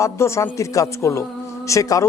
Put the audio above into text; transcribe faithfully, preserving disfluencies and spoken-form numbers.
বাধ্য শান্তির কাজ করলো। সে কারো।